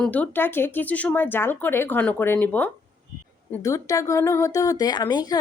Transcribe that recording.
দুধটাকে কিছু সময় জাল করে ঘন করে নিব। দুধটা ঘন হতে হতে আমি এখানে